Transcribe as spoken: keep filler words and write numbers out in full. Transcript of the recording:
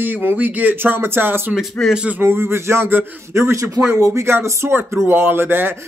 When we get traumatized from experiences when we was younger, it reached a point where we got to sort through all of that.